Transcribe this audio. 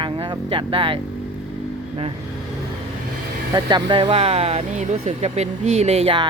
นะครับจัดได้ นะ ถ้าจำได้ว่านี่รู้สึกจะเป็นพี่เลยา